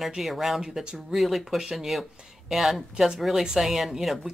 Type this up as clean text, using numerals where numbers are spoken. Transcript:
Energy around you that's really pushing you and just really saying, you know, we